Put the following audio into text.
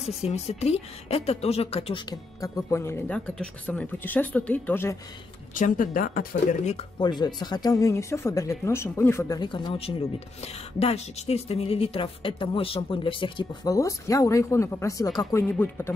73. Это тоже Катюшкин, как вы поняли, да? Катюшка со мной путешествует и тоже чем-то, да, от Faberlic пользуется. Хотя у нее не все Faberlic, но шампунь Faberlic она очень любит. Дальше, 400 мл. Это мой шампунь для всех типов волос. Я у Райхоны попросила какой-нибудь, потому